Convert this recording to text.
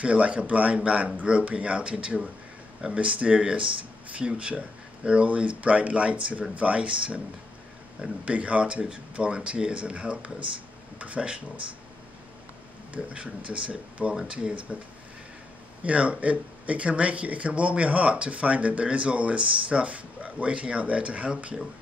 Feel like a blind man groping out into a mysterious future. There are all these bright lights of advice and big-hearted volunteers and helpers and professionals. I shouldn't just say volunteers, but you know, it can warm your heart to find that there is all this stuff waiting out there to help you.